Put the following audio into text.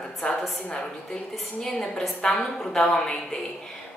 Децата си, на родителите си. Ние непрестанно продаваме идеи.